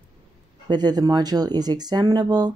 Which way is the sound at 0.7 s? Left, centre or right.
Centre.